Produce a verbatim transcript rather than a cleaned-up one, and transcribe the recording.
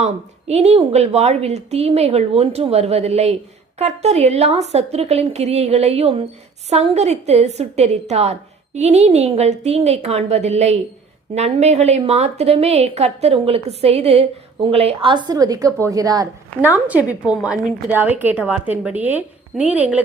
ஆம், இனி உங்கள் வாழ்வில் தீமைகள் ஒன்றும் வருவதில்லை. கர்த்தர் எல்லா சத்துருக்களின் கிரியைகளையும் சங்கரித்து சுட்டெரித்தார். இனி நீங்கள் தீங்கை காண்பதில்லை. நன்மைகளை மாத்திரமே கர்த்தர் உங்களுக்கு செய்து உங்களை ஆசிர்வதிக்க போகிறார். நாம் ஜெபிப்போம். அன்பின் பிதாவை, கேட்ட வார்த்தையின்படியே நீர் எங்களுக்கு.